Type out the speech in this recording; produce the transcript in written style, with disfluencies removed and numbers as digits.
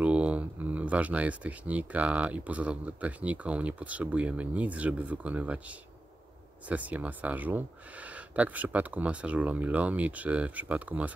ważna jest technika i poza tą techniką nie potrzebujemy nic, żeby wykonywać sesję masażu. Tak w przypadku masażu Lomi Lomi, czy w przypadku masażu